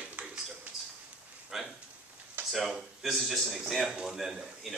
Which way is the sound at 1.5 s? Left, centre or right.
Centre.